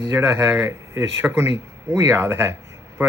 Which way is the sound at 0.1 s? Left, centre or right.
Right.